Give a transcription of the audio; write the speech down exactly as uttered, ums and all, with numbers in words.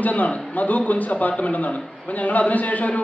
എന്നാണ്, മധു കുഞ്ച് അപ്പാർട്ട്മെന്റ് എന്നാണ്. അപ്പൊ ഞങ്ങൾ അതിനുശേഷം ഒരു